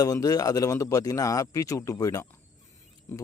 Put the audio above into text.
வந்து அதில் வந்து பார்த்திங்கன்னா பீச்சு விட்டு போயிடும். இப்போ.